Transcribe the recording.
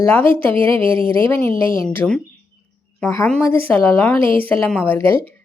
அல்லாஹ்வைத் தவிர வேறு இறைவன் இல்லை என்றும் முஹம்மது ஸல்லல்லாஹு அலைஹி வஸல்லம் அவர்கள்.